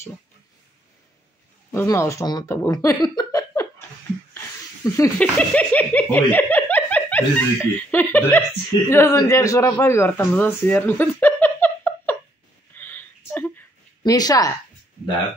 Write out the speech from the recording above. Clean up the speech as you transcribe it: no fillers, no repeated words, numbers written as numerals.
Знала, что он над тобой будет. Ой, призраки. Здрасте. Сейчас он тебя шуруповертом засверлит. Миша. Да.